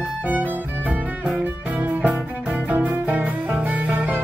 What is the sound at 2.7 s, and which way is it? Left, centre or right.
Music, right.